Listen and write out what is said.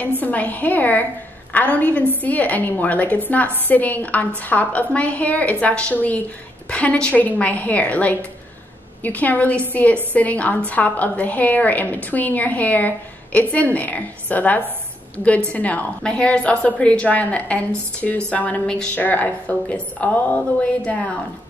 Into my hair, I don't even see it anymore. Like, it's not sitting on top of my hair. It's actually penetrating my hair. Like, you can't really see it sitting on top of the hair or in between your hair. It's in there. So that's good to know. My hair is also pretty dry on the ends too, so I want to make sure I focus all the way down.